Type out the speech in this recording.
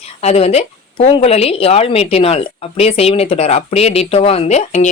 அது வந்து பூங்குழலி யாழ் மீட்டினால் அப்படியே செய்வினை தொடர் அப்படியே டிட்டோவாக வந்து அங்கே.